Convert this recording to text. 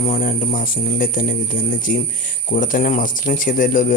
2 മാസങ്ങളിൽ തന്നെ വിതരണം ചെയ്യും. കൂടെ തന്നെ മസ്റ്ററിങ് ചെയ്ത.